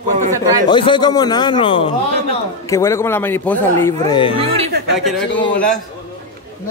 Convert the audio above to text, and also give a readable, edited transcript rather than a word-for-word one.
Hoy soy como nano. Que huele como la mariposa libre. Quiero ver cómo volás.